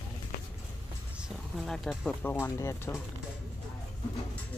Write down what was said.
So I like that purple one there too.